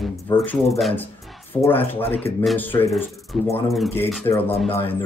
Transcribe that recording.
Virtual events for athletic administrators who want to engage their alumni and their